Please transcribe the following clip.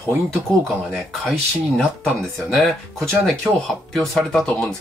ポイント交換がね、開始になったんですよね。こちらね、今日発表されたと思うんです。